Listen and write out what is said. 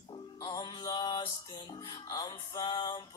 I'm lost and I'm found.